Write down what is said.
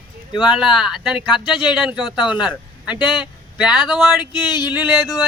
ఇవాళ దాన్ని కబ్జా చేయడానికి చూస్తూ ఉన్నారు. అంటే పేదవాడికి ఇల్లు లేదు.